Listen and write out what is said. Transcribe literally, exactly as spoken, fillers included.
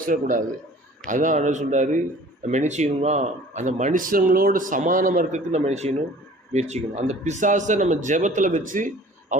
கூடாது. அதுதான் ஆண்டவர் சொல்றாரு, நம்ம என்ன செய்யணும்னா அந்த மனுஷங்களோடு சமானமாக இருக்கிறதுக்கு நம்ம என்ன செய்யணும்? முயற்சிக்கணும். அந்த பிசாசை நம்ம ஜெபத்தில் வச்சு.